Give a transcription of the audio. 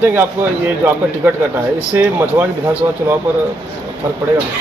कि आपको ये जो आपका टिकट कटा है, इससे मझवां के विधानसभा चुनाव पर फर्क पड़ेगा?